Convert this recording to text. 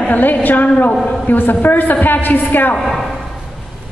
The late John Rope. He was the first Apache scout.